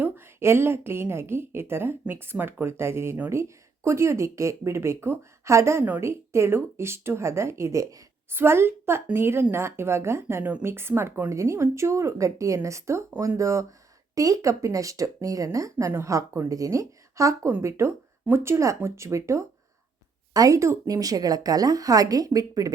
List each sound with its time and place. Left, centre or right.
0.0 s a woman's voice: right
8.3 s a woman's voice: right